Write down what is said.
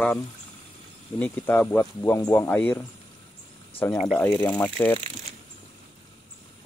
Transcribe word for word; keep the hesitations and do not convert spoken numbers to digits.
Ini kita buat buang-buang air. Misalnya ada air yang macet.